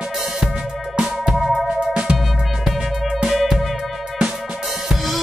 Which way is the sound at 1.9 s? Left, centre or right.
Right.